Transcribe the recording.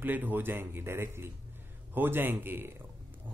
हो जाएंगे, डायरेक्टली हो जाएंगे।